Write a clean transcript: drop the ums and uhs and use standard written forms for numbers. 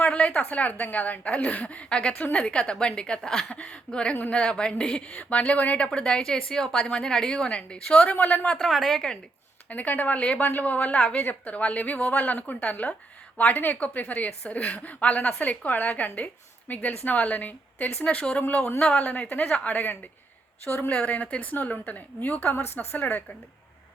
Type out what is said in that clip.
Model అయితే అసలు అర్థం కాదంట వాళ్ళు. గట్లున్నది కథ, బండి కథ ఘోరంగా ఉన్నది ఆ బండి. బండ్లు కొనేటప్పుడు దయచేసి ఓ 10 మందిని అడిగి కొనండి. షోరూమ్ వాళ్ళని మాత్రం అడగకండి, ఎందుకంటే వాళ్ళు ఏ బండ్లు పోవాలో అవే చెప్తారు. వాళ్ళు ఏవి పోవాలి అనుకుంటానులో వాటిని ఎక్కువ ప్రిఫర్ చేస్తారు. వాళ్ళని అసలు ఎక్కువ అడగకండి. మీకు తెలిసిన వాళ్ళని, తెలిసిన షోరూంలో ఉన్న వాళ్ళని అయితేనే అడగండి. షోరూంలో ఎవరైనా తెలిసిన వాళ్ళు ఉంటేనే, న్యూ కమర్స్ని అస్సలు అడగకండి.